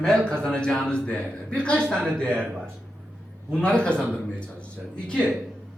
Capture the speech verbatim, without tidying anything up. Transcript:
Temel kazanacağınız değerler. Birkaç tane değer var. Bunları kazandırmaya çalışacağız. İki,